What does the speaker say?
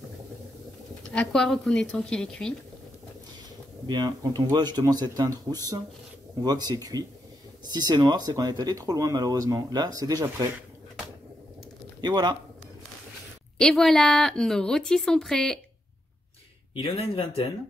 À quoi reconnaît-on qu'il est cuit? Bien, quand on voit justement cette teinte rousse, on voit que c'est cuit. Si c'est noir, c'est qu'on est allé trop loin malheureusement. Là, c'est déjà prêt. Et voilà. Et voilà, nos rôtis sont prêts. Il y en a une vingtaine.